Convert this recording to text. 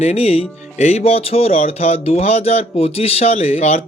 নিই এই বছর অর্থাৎ 2025 সালে।